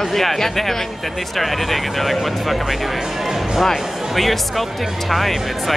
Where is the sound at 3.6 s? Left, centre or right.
Centre.